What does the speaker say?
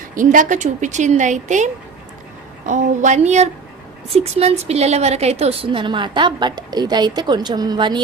ఇందాక చూపించింది అయితే 1 year 6 months పిల్లల వరకు అయితే వస్తుందన్నమాట. బట్ ఇదైతే కొంచెం 1.